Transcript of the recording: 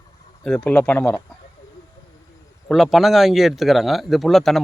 இது ஃபுல்லாக பனை மரம். ஃபுல்லாக பனங்காய் இங்கேயே எடுத்துக்கிறாங்க. இது ஃபுல்லாக தென்னை.